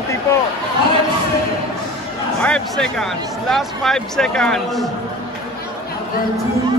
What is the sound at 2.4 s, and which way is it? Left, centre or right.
A man's voice, centre.